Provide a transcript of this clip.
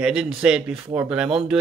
I didn't say it before, but I'm only